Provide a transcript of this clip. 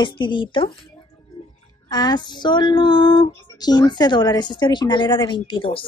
Vestidito a solo 15 dólares. Este original era de 22.